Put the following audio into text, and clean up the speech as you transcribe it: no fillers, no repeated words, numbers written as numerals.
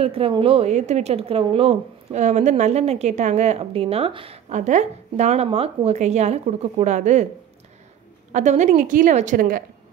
இருக்கிறவங்களோ எதிர்த்த வீட்டில் இருக்கிறவங்களோ வந்து நல்லெண்ணெய் கேட்டாங்க அப்படின்னா அதை தானமாக உங்கள் கையால் கொடுக்கக்கூடாது. அதை வந்து நீங்கள் கீழே வச்சுருங்க.